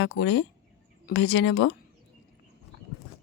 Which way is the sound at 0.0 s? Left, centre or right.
Left.